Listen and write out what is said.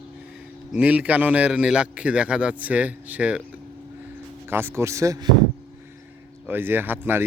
নীলকাননের নীলাক্ষী দেখা যাচ্ছে, সে কাজ করছে, ওই যে হাত নাড়িয়ে।